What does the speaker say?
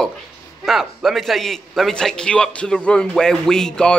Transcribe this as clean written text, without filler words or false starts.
Now, let me take you up to the room where we go.